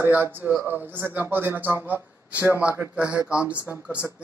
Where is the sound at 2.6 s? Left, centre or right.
Centre.